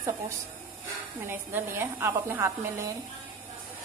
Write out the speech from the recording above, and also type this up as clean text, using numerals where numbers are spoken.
Suppose मैंने इधर लिया है, आप अपने हाथ में लें।